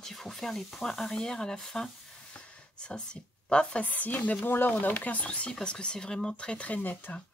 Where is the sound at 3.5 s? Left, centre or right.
Centre.